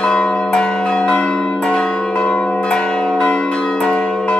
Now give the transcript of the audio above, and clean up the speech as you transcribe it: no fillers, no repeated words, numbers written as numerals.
(no speech)